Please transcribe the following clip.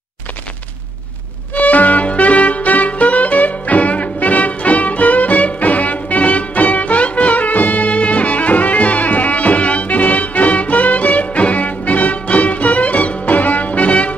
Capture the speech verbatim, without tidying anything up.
(no speech)